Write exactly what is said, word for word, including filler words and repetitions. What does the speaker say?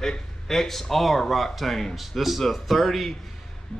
X R Roctanes. This is a thirty.